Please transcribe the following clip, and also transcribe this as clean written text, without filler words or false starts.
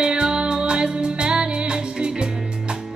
Always manage to get.